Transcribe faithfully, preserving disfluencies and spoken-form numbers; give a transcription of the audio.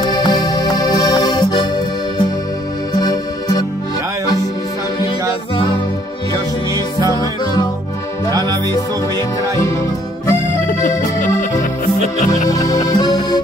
Ja još nisam nikad znao, još nisam verovao da na Visu vjetra ima.